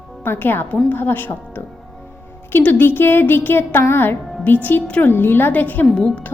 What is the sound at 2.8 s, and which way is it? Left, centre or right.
Music, left.